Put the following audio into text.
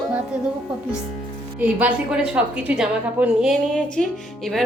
ভাতে দেবো কপিস। এই বালতি করে সব কিছু জামা কাপড় নিয়ে নিয়েছি। এবার।